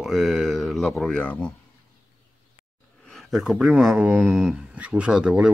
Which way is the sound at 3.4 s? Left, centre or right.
Centre.